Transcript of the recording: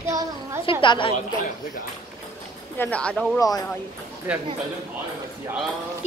識打但係唔勁，唔識打。人哋捱到好耐啊可以。你係咁細張台，你咪試下啦。